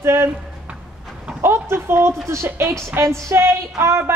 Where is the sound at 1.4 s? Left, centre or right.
Right.